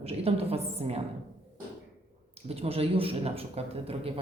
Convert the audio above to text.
Że idą do Was zmiany. Być może już na przykład, drogie